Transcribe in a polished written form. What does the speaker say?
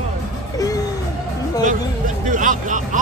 Dude,